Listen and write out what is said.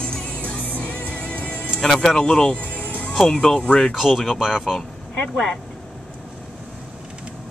And I've got a little home-built rig holding up my iPhone. Head west.